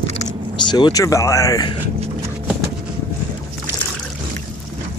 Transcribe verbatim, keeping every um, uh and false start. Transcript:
Silver Trevally.